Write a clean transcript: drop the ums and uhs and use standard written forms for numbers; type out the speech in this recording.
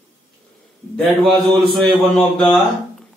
That was also a one of the